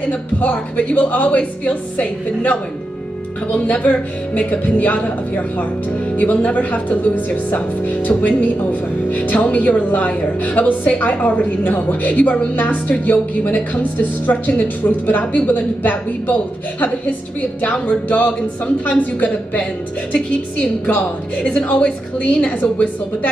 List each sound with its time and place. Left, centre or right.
0.1 s a woman's voice: left
3.8 s a woman's voice: left
17.8 s a woman's voice: left
21.7 s a woman's voice: left